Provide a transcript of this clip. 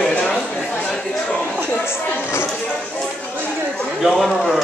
Going.